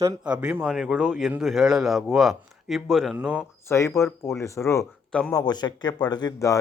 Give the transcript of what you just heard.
ಅಭಿಮಾನಿಗಳು ಎಂದು ಹೇಳಲಾಗುವ ಇಬ್ಬರನ್ನು ಸೈಬರ್ ಪೊಲೀಸರು ತಮ್ಮ ವಶಕ್ಕೆ ಪಡೆದಿದ್ದಾರೆ.